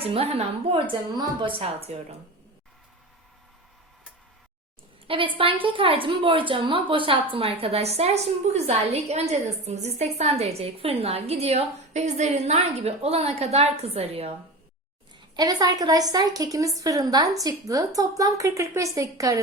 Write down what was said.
Harcımı hemen borcamıma boşaltıyorum. Evet, ben kek harcımı borcamıma boşalttım arkadaşlar. Şimdi bu güzellik önce ısıttığımız 180 derecelik fırına gidiyor ve üzeri nar gibi olana kadar kızarıyor. Evet arkadaşlar, kekimiz fırından çıktı. Toplam 40-45 dakika.